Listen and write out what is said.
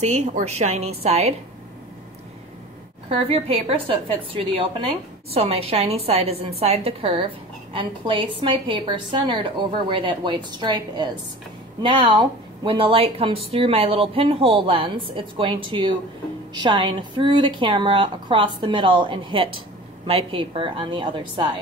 Or shiny side. Curve your paper so it fits through the opening. So my shiny side is inside the curve, and place my paper centered over where that white stripe is. Now, when the light comes through my little pinhole lens, it's going to shine through the camera across the middle and hit my paper on the other side.